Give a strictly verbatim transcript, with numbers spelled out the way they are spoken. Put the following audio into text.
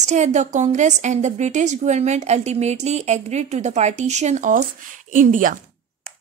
है, the Congress and the British government ultimately agreed to the partition of India.